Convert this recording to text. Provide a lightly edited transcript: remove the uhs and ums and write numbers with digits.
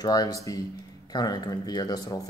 Drives the counter increment via this little